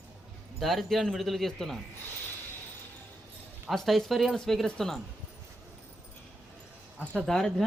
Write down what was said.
దారిద్ర్యాన్ని విడుదల చేస్తున్నాను. అష్టైశ్వర్యాలు స్వీకరిస్తున్నాను. అష్ట దారిద్ర్యాన్ని.